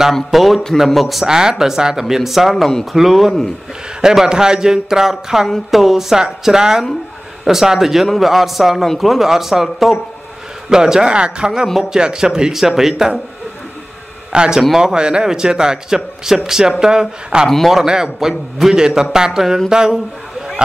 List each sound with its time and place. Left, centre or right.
0.1 s a man's voice: centre
1.2 s a man's voice: centre
14.3 s a man's voice: centre